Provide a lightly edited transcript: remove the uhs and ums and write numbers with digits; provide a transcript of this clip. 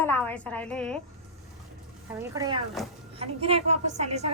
लावायचं राहिले. इकडे या आणि गिऱ्हाईक वापस आले.